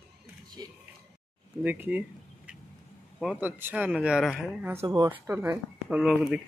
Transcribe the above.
देखिए बहुत अच्छा नज़ारा है। यहाँ सब हॉस्टल है हम लोग।